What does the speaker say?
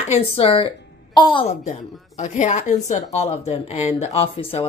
I answered all of them. Okay, I answered all of them, and the officer